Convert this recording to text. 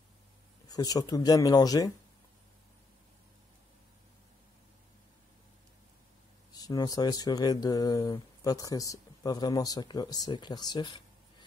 Il faut surtout bien mélanger. Sinon ça risquerait de pas vraiment s'éclaircir.